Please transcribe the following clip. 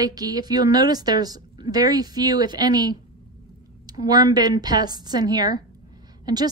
If you'll notice, there's very few, if any, worm bin pests in here. And just